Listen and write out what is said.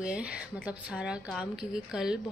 मतलब सारा काम, क्योंकि कल।